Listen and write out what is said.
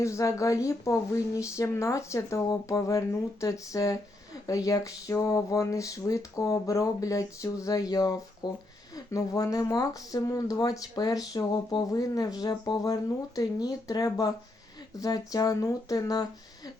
Взагалі повинні 17-го повернути це, якщо вони швидко оброблять цю заявку. Ну, вони максимум 21-го повинні вже повернути. Ні, треба затягнути на.